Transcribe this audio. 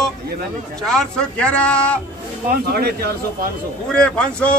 411, 450, 500, पूरे 500।